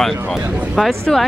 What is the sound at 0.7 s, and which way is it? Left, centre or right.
Speech, centre.